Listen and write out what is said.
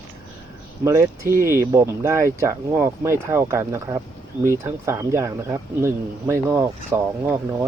เมล็ดที่บ่มได้จะงอกไม่เท่ากันนะครับ มีทั้ง 3 อย่างนะครับ 1 ไม่งอก 2 งอกน้อย